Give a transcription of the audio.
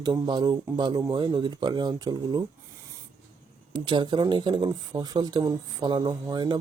একদম বালুময় নদীর পাড়ের অঞ্চলগুলো, যার কারণে এখানে কোনো ফসল তেমন ফলানো হয় না।